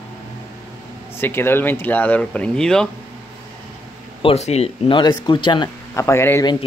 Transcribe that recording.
Se quedó el ventilador prendido. Por si no lo escuchan, apagaré el ventilador.